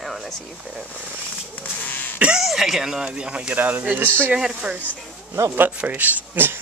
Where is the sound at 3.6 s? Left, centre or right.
Right.